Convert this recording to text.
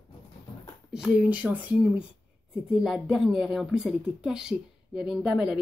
J'ai eu une chance inouïe. C'était la dernière et en plus elle était cachée. Il y avait une dame, elle avait